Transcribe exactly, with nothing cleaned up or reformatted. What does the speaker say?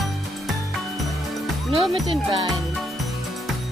Nur mit den Beinen.